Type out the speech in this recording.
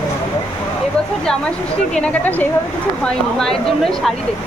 এবছর জামাই ষষ্ঠীর কেনাকাটা সেইভাবে কিছু হয়নি, মায়ের জন্যই শাড়ি দেখছি।